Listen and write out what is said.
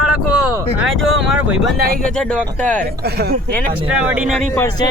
બાળકો, આ જો મારો ભાઈબંધ આવી ગયો છે ડોક્ટર, એને extra ordinary person.